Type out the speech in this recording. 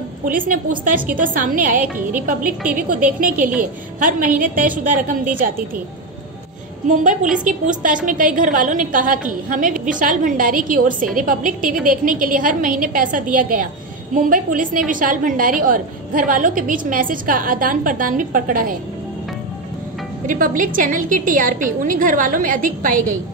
Police ने पूछताछ की तो सामने आया कि रिपब्लिक टीवी को देखने के लिए हर महीने तयशुदा रकम दी जाती थी। मुंबई पुलिस की पूछताछ में कई घर वालों ने कहा कि हमें विशाल भंडारी की ओर से रिपब्लिक टीवी देखने के लिए हर महीने पैसा दिया गया। मुंबई पुलिस ने विशाल भंडारी और घर वालों के बीच मैसेज का आदान प्रदान भी पकड़ा है। रिपब्लिक चैनल की टीआरपी उन्हीं घर वालों में अधिक पाई गई।